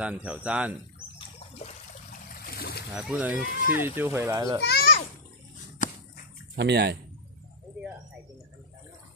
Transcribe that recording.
战挑战，还不能去就回来了。哈咪来。